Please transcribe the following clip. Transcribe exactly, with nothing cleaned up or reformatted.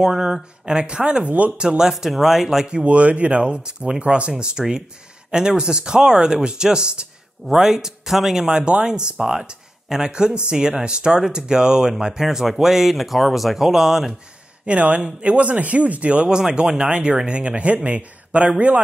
Corner, and I kind of looked to left and right like you would, you know, when crossing the street. And there was this car that was just right coming in my blind spot, and I couldn't see it, and I started to go, and my parents were like, wait, and the car was like, hold on, and you know, and it wasn't a huge deal. It wasn't like going ninety or anything gonna hit me, but I realized